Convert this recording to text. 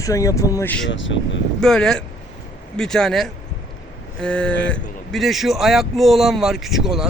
Yapılmış. Böyle bir tane. Bir de şu ayaklı olan var, küçük olan.